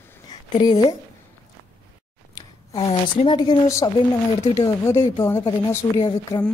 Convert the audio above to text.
தெரியுது. Cinematic universe அப்படின்னு நம்ம எடுத்துக்கிட்டு வரும்போது இப்போ வந்து பார்த்திங்கன்னா சூர்யா, விக்ரம்.